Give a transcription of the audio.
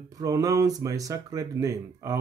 Pronounce my sacred name. I